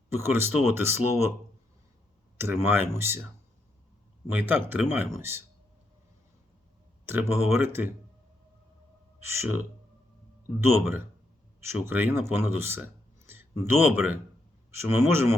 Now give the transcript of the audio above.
Використовувати слово "тримаємося". Ми і так тримаємося. Треба говорити, що добре, що Україна понад усе. Добре, що ми можемо.